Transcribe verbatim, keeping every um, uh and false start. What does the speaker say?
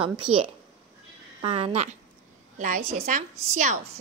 横撇，巴那，来写上校服。